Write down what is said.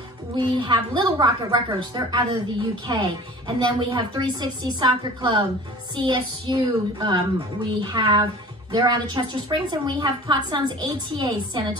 We have Little Rocket Records, they're out of the UK. And then we have 360 Soccer Club, CSU, they're out of Chester Springs, and we have Pottstown's ATA, San